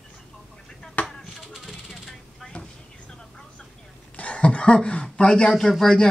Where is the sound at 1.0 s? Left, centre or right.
Centre.